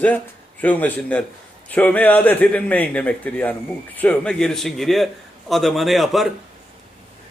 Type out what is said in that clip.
Sövmesinler. Sövmeye adet edinmeyin demektir yani. Bu sövme gerisin geriye adama ne yapar?